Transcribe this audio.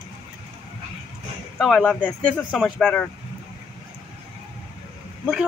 Oh, I love this. This is so much better. Look at